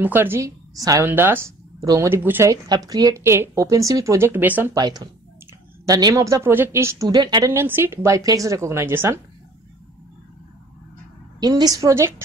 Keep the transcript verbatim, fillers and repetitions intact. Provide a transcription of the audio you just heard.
Mukherjee, Sayan Das, Roumodip Guchhait have created a OpenCV project based on Python. The name of the project is Student Attendance Sheet by Face Recognition. In this project,